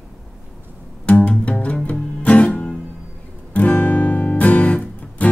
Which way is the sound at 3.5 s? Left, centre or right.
Left.